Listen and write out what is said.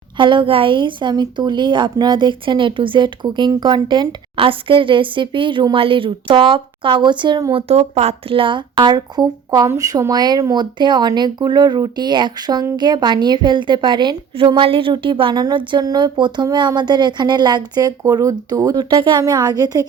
Hello guys, আমি তুলি, আপনারা দেখছেন A to Z cooking content. আজকের রেসিপি রুমালি রুটি। সফট, কাগজের মতো পাতলা আর খুব কম সময়ের মধ্যে অনেকগুলো রুটি একসঙ্গে বানিয়ে ফেলতে পারেন। রুমালি রুটি বানানোর জন্য প্রথমে আমাদের এখানে লাগছে গরুর দুধ। দুধটাকে আমি আগে থেকে